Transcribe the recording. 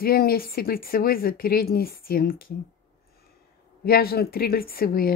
2 вместе лицевой за передние стенки. Вяжем 3 лицевые.